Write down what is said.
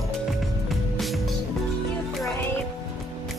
Cute, right?